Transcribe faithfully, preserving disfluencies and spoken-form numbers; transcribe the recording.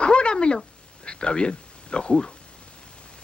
Júramelo. Está bien, lo juro.